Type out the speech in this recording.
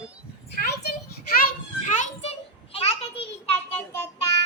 Hi, hi, hi.